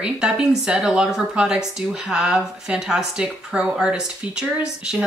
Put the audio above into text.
That being said, a lot of her products do have fantastic pro artist features. She has